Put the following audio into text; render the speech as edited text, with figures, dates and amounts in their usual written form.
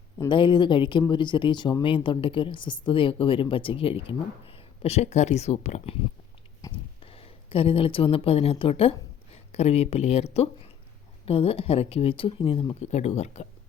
എന്തായാലും ഇത് കഴിക്കുമ്പോൾ ഒരു ചെറിയ ചുമയും തൊണ്ടയ്ക്കൊരു അസ്വസ്ഥതയൊക്കെ വരും പച്ചയ്ക്ക് കഴിക്കുമ്പം. പക്ഷേ കറി സൂപ്പറാണ്. കറി തിളച്ച് വന്നപ്പോൾ അതിനകത്തോട്ട് കറിവേപ്പില ചേർത്തു. അത് ഇറക്കി വെച്ചു. ഇനി നമുക്ക് കടുക് വറുക്കാം.